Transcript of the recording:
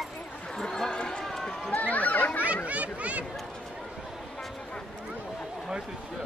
前と一緒や。